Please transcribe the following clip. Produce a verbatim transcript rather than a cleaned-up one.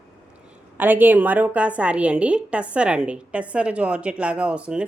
అలాగే మరొక శారీ అండి, టస్సర్ అండి. టస్సర్ జార్జెట్ లాగా వస్తుంది.